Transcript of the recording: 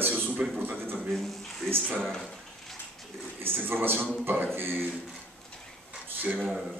Ha sido súper importante también esta información para que se haga.